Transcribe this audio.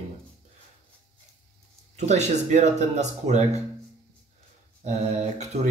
Tutaj się zbiera ten naskórek, który